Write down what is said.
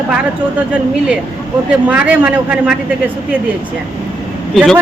12-14 জন মিলে ওকে মারে, মানে ওখানে মাটি থেকে শুতিয়ে দিয়েছে। যখন।